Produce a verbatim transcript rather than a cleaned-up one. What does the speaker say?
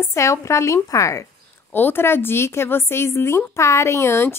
Pincel para limpar. Outra dica é vocês limparem antes.